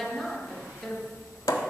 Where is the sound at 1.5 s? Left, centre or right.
Left.